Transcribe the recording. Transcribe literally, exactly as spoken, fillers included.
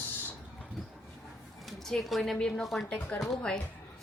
જે કોઈને બી એમનો કોન્ટેક્ટ કરવો હોય.